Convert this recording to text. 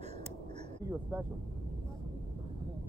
You a special.